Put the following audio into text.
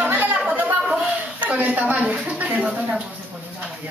Tómale la foto, vamos. Con el tamaño. De fotógrafo se pone la.